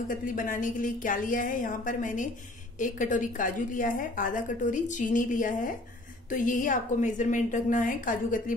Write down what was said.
कतली बनाने के लिए क्या लिया है, यहाँ पर मैंने एक कटोरी काजू लिया है, आधा कटोरी चीनी लिया है। तो यही आपको मेजरमेंट रखना है काजू कतली।